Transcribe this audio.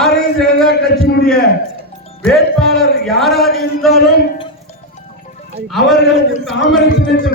பாரதிய ஜனதா கட்சியினுடைய வேட்பாளர் யாராக இருந்தாலும் அவர்களுக்கு தாமரை சின்னத்தில்.